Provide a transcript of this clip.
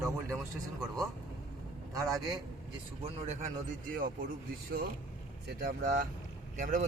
Double demonstration করব। তার আগে যে সুবর্ণরেখা নদীর যে অপরূপ দৃশ্য, সেটা আমরা ক্যামেরা।